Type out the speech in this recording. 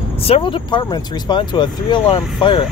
Several departments respond to a 3-alarm fire.